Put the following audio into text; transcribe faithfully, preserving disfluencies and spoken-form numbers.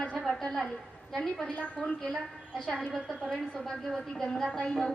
माझ्या वाट्याला आली. ज्यांनी पहिला फोन केला अशा हरिभक्त परायण सौभाग्यवती गंगाताई नऊ.